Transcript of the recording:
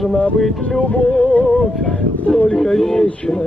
Должна быть любовь, только вечная.